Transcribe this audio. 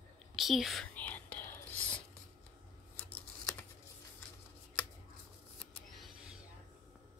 Keith Hernandez.